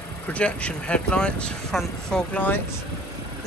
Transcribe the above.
Projection headlights, front fog lights.